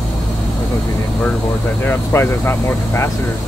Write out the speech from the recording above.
Those must be the inverter boards right there. I'm surprised there's not more capacitors.